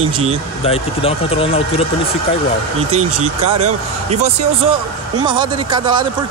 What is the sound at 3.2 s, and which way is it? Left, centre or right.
Speech, centre.